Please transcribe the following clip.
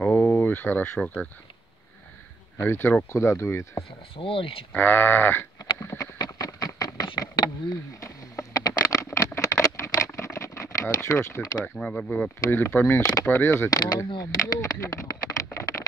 Ой, хорошо как. А ветерок куда дует? С рассольчиком. А чё ж ты так? Надо было или поменьше порезать, или... Она мелкая.